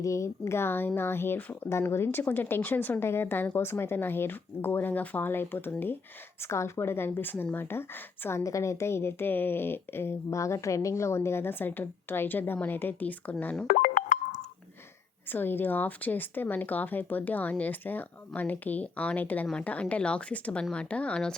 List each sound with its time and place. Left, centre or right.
0.0 s speech: left
6.4 s speech: left
8.4 s speech: left
15.3 s speech: left; by 21.3 s centre